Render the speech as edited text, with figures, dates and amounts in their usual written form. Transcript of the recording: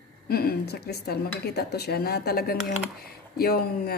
Sa crystal, makikita to siya na talagang yung